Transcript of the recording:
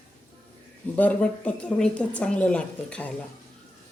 बरबट पत्रावळीतच चांगलं लागतं खायला.